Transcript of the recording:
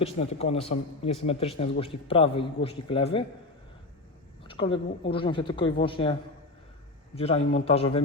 Tylko one są niesymetryczne, jest głośnik prawy i głośnik lewy. Aczkolwiek różnią się tylko i wyłącznie dziurami montażowymi.